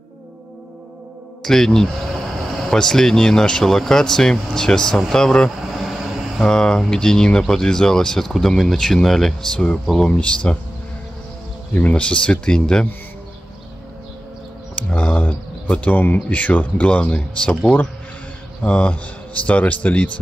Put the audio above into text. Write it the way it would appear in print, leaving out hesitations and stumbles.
Последние наши локации. Сейчас Самтавро, где Нина подвязалась, откуда мы начинали свое паломничество. Именно со святынь, да? Потом еще главный собор старой столицы.